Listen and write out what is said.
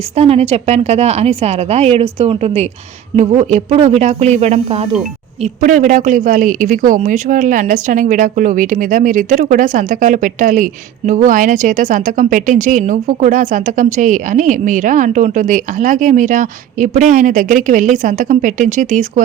ఇస్తానని చెప్పాను కదా అని శారద ఏడుస్తూ ఉంటుంది. నువ్వు ఎప్పుడూ విడాకులు ఇవ్వడం కాదు, ఇప్పుడే విడాకులు ఇవ్వాలి. ఇవిగో మ్యూచువల్ అండర్స్టాండింగ్ విడాకులు, వీటి మీద మీరిద్దరూ కూడా సంతకాలు పెట్టాలి. నువ్వు ఆయన చేత సంతకం పెట్టించి నువ్వు కూడా సంతకం చేయి అని మీరా అంటూ ఉంటుంది. అలాగే మీరా, ఇప్పుడే ఆయన దగ్గరికి వెళ్ళి సంతకం పెట్టించి తీసుకు.